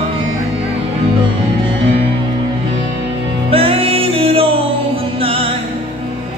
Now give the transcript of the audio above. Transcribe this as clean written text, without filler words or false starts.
Painted on the night.